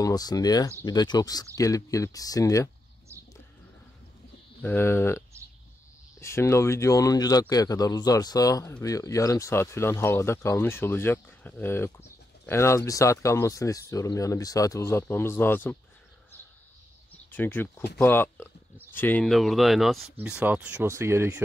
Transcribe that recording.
Olmasın diye. Bir de çok sık gelip gelip gitsin diye. Şimdi o video 10. dakikaya kadar uzarsa bir yarım saat falan havada kalmış olacak. En az bir saat kalmasını istiyorum. Yani bir saati uzatmamız lazım. Çünkü kupa şeyinde burada en az bir saat uçması gerekiyor.